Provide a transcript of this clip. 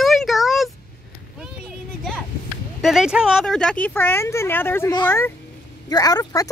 Doing, girls? We're feeding the ducks. Did they tell all their ducky friends and now there's more? You're out of pretzels?